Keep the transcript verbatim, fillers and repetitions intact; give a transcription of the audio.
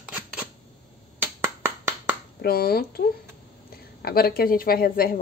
Pronto. Agora aqui a gente vai reservar.